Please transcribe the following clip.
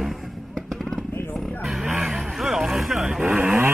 Ja, okej.